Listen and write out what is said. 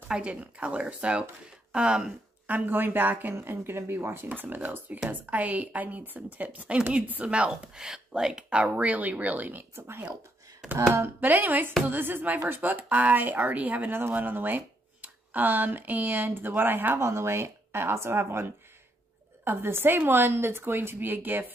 I didn't color. So I'm going back and I'm going to be watching some of those because I need some tips. I need some help. Like, I really, really need some help. But anyways, so this is my first book. I already have another one on the way. And the one I have on the way, I also have one of the same one that's going to be a gift.